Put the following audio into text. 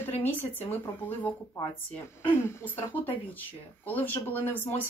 3 місяці ми пробули в окупації, у страху та відчаї. Коли вже були не в змозі.